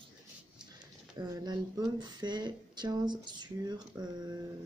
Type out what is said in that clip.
L'album fait 15 sur